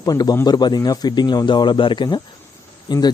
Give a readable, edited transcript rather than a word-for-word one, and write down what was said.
And bumper பார்த்தீங்கன்னா ஃபிட்டிங்கில் வந்து அவைலபிளாக இருக்குங்க. இந்த.